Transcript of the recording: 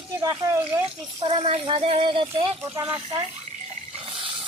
দেখো, এই যে পিস করা মাছ ভাজা হয়ে গেছে, গোটা মাছটা।